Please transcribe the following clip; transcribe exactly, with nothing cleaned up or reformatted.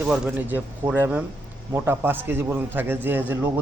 পারবেন এই যে four M M মোটা পাঁচ কেজি পর্যন্ত থাকে, যে যে লোগো।